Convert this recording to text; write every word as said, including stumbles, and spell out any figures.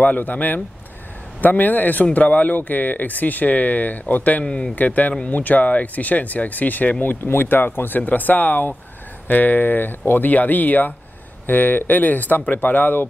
Também. También es un trabajo que exige o tem que ter mucha exigencia, exige muy, mucha concentración, eh, o día a día. Eh, eles están preparados.